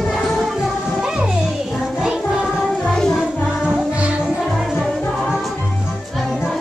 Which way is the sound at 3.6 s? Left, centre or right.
Centre.